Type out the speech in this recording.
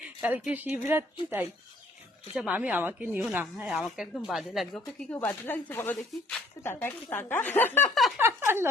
কালকে শিবরাত্রি, তাই। আচ্ছা মামি আমাকে নিও না, হ্যাঁ আমাকে একদম বাজে লাগছে। ওকে কি কেউ বাজে লাগছে বলো দেখি? তো টাকা একটু টাকা।